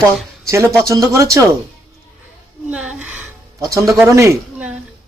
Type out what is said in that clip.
ছেলে পছন্দ করেছো? না। পছন্দ করনি? না।